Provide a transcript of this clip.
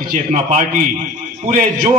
चेतना party पूरे जोर।